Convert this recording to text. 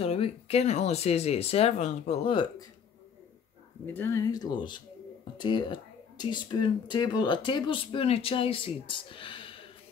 We ken it only says 8 servings, but look, we didn't need loads. A tablespoon of chia seeds.